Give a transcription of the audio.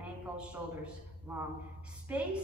Ankles, shoulders long space.